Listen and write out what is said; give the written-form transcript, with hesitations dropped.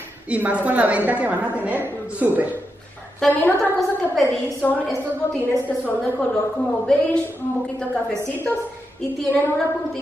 Y más con la venta que van a tener, súper. También otra cosa que pedí son estos botines que son de color como beige, un poquito cafecitos y tienen una puntita.